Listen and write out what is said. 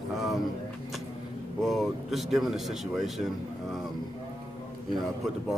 Well, just given the situation, I put the ball.